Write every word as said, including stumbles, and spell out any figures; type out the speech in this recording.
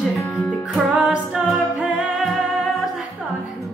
That crossed our path. I thought, who